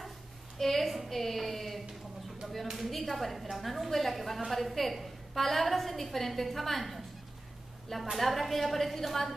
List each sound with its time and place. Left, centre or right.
0.6 s a woman's voice: centre
2.4 s a sound: centre
3.0 s a woman's voice: centre